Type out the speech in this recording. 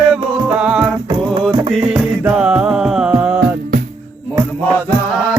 দেব তার প্রতিদান। মন মজা।